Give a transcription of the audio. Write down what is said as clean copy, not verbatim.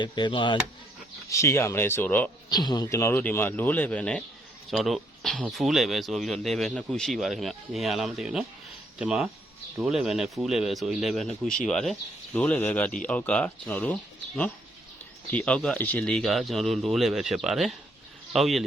ဘယ်မှာရှိရမလဲဆိုတော့ကျွန်တော်တို့ဒီမှာ low level နဲ့ကျွန်တော်တို့ full level ဆိုပြီးတော့ level နှစ်ခုရှိပါတယ်ခင်ဗျ။မြင်ရလားမသိဘူးနော်ဒီမှာ low level နဲ့ full level ဆိုပြီး level နှစ်ခုရှိပါတယ်။ Low level ကဒီအောက်ကကျွန်တော်တို့နော်ဒီအောက်ကအရစ်လေးကကျွန်တော်တို့ low level ဖြစ်ပါတယ်အောက်ရစ်။